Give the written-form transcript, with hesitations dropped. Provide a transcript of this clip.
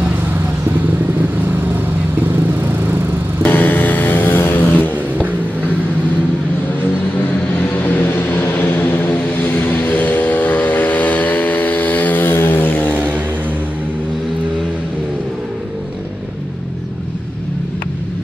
(no speech)